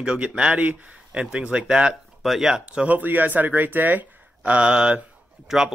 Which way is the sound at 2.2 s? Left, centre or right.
Centre.